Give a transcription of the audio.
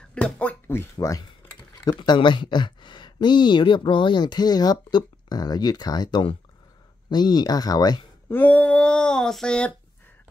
เรียบโอ้ยอุ้ยไหว อึ๊บตั้งไหม นี่เรียบร้อยอย่างเท่ครับอึ๊บแล้วยืดขาให้ตรง นี่อ้าขาไว้โง่เสร็จ